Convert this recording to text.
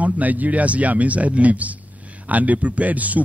Nigeria's yam inside leaves, and they prepared soup.